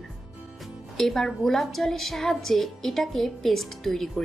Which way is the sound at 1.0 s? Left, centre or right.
Centre.